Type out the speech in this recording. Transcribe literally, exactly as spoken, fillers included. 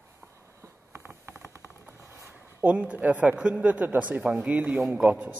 Und er verkündete das Evangelium Gottes.